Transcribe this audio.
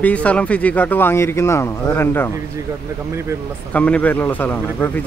ഈ സ്ഥലം ഫിജിക്കാർട്ട് വാങ്ങിയിരിക്കുന്നതാണോ അതോ റെന്റാണോ? ഫിജി കാർട്ടിന്റെ കമ്പനി പേരിലുള്ള സ്ഥലം. കമ്പനി പേരിലുള്ള സ്ഥലമാണ്. അപ്പോൾ.